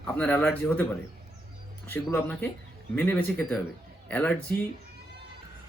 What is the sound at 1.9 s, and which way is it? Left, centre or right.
Speech, centre.